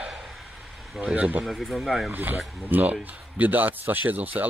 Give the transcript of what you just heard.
No jak one wyglądają, biedaki. No, biedactwa siedzą sobie.